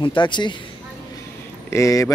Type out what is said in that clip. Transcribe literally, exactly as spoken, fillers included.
Un taxi. Eh, bueno.